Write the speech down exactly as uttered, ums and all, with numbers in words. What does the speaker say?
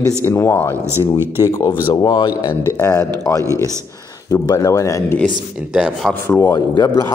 In Y, then we take off the Y and add I E S. يبقى لو أنا عندي اسم انتهى بحرف ال Y وقبل.